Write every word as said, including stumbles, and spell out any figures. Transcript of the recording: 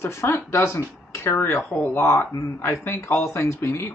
The front doesn't carry a whole lot, and I think all things being equal,